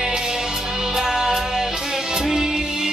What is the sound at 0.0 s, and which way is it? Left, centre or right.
Music, centre.